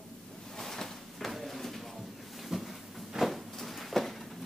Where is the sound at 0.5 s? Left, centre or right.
Centre.